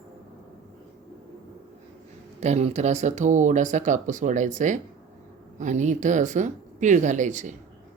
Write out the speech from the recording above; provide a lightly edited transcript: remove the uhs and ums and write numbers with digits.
त्यानंतर असा थोडासा कापूस वडायचा आहे आणि इथं असं पीळ घालायचे.